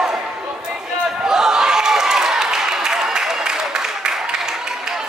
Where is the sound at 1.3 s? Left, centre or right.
Centre.